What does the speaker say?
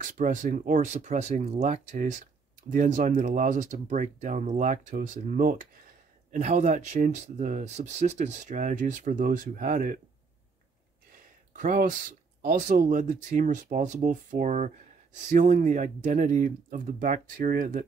Expressing or suppressing lactase, the enzyme that allows us to break down the lactose in milk, and how that changed the subsistence strategies for those who had it. Krause also led the team responsible for sealing the identity of the bacteria that